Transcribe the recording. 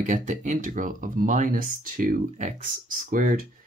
I get the integral of minus 2x squared.